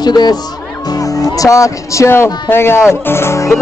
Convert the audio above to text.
This. Talk, chill, hang out.